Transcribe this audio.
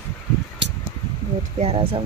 बहुत प्यारा सा।